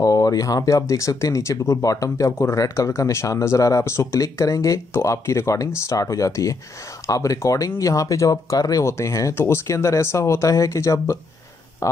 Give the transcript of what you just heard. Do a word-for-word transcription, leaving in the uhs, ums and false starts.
और यहाँ पे आप देख सकते हैं नीचे बिल्कुल बॉटम पे आपको रेड कलर का निशान नज़र आ रहा है। आप इसको क्लिक करेंगे तो आपकी रिकॉर्डिंग स्टार्ट हो जाती है। अब रिकॉर्डिंग यहाँ पे जब आप कर रहे होते हैं तो उसके अंदर ऐसा होता है कि जब।